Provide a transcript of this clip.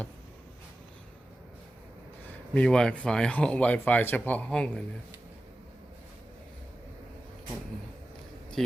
มี Wi-Fi ห้อง Wi-Fi เฉพาะห้องเลยเนี่ย ที